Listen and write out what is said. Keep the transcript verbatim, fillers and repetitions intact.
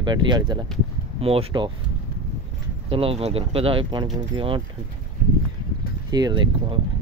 Battery वाली चला most of. चलो मैं घर पे जाके पानी पुनी पिया, फिर देखूँगा मैं।